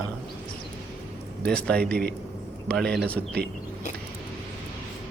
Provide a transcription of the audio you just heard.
ಬೇಯಿಸ್ತಾ ಇದ್ದೀವಿ ಬಾಳೆ ಎಲೆ ಸುತ್ತಿ.